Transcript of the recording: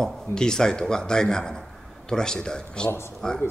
T サイトが代官山の撮らせていただきました。はい。